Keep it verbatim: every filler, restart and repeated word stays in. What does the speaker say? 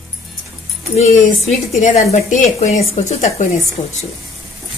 మీ sweet తినేదాన్ని బట్టి ఎక్కువ వేసుకోవచ్చు, తక్కువ వేసుకోవచ్చు.